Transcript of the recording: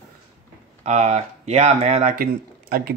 Yeah, man, I can.